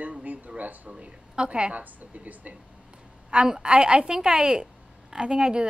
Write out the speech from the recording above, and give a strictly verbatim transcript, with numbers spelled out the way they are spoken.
Then leave the rest for later. Like Okay. that's the biggest thing. Um, I, I think I, I think I do.